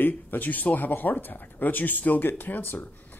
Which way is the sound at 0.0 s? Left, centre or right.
Left.